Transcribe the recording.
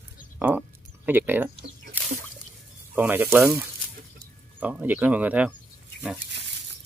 Đó, nó giật này đó. Con này rất lớn. Đó, nó giật đó mọi người thấy không? Nè.